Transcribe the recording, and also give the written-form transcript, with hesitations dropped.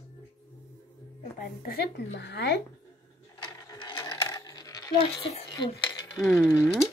Und beim dritten Mal leuchtet es bunt. Mhm.